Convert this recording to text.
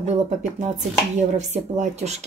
Было по 15 евро все платьюшки.